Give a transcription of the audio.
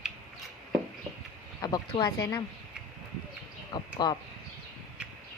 เอาบักถั่วใส่นำ กรอบๆ